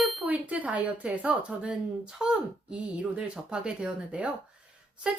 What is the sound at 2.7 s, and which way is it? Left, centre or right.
A woman's voice, right.